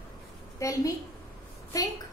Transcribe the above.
Tell me. Think.